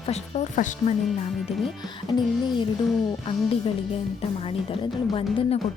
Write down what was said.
First floor first ಮನೇಲಿ ನಾವಿದ್ದೀವಿ. And ಇಲ್ಲಿ ಎರಡು ಅಂಗಡಿಗಳಿಗೆ ಅಂತ ಮಾಡಿದ್ದಾರೆ. ಅದರಲ್ಲಿ ಒಂದನ್ನು.